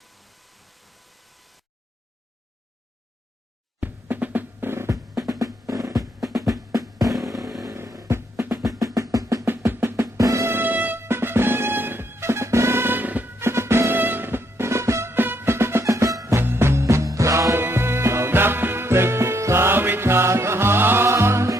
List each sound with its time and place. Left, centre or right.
3.8 s drum: right
5.3 s drum: right
6.1 s music: centre
7.6 s a sound: right
8.4 s percussion: right
8.7 s drum: right
9.6 s drum: right
10.2 s music: right
10.5 s music: right
11.0 s music: right
13.4 s music: right
15.1 s music: right